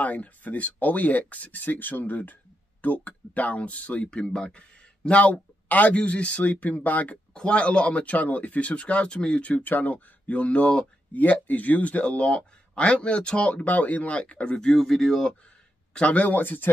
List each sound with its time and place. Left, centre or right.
0.0 s speech: left
11.1 s speech: left; by 15.3 s centre
15.9 s speech: centre